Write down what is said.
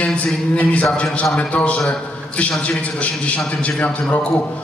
Między innymi zawdzięczamy to, że w 1989 roku